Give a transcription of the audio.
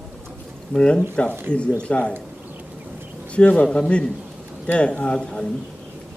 เหมือนกับอินเดียใต้ เชื่อว่าขมิ้นแก้อาถรรพ์